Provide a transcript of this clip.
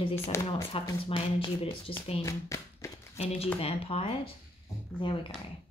This, I don't know what's happened to my energy, but it's just been energy vampired. There we go.